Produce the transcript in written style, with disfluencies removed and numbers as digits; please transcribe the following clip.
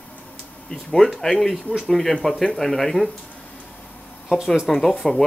Ich wollte eigentlich ursprünglich ein Patent einreichen, hab's aber jetzt dann doch verworfen.